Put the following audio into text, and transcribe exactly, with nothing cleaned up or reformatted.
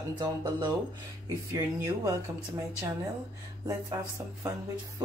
Down below. If you're new, welcome to my channel. Let's have some fun with food.